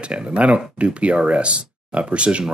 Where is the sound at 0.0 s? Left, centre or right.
Right.